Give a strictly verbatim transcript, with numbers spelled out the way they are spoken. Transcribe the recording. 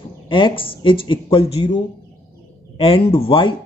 X is equal zero and y.